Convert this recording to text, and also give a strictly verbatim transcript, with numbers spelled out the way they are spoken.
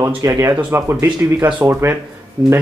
Launch किया गया है, तो उसमें आपको डिश टीवी का सॉफ्टवेयर नहीं।